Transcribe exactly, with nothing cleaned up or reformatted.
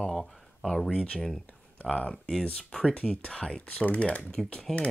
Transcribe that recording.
Uh, region um, is pretty tight. So yeah, you can.